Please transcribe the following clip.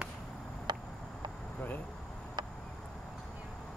Go ahead.